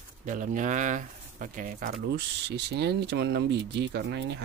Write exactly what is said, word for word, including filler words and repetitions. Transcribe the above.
Dalamnya pakai kardus, isinya ini cuma enam biji karena ini.